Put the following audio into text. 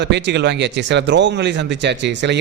பேச்சுகள் வாங்கியாச்சு, சில துரோகங்களையும் சந்திச்சாச்சு, சில.